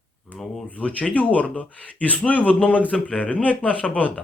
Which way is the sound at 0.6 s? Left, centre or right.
Left.